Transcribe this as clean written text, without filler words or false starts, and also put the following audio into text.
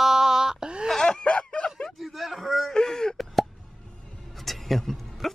Dude, that hurt. Damn.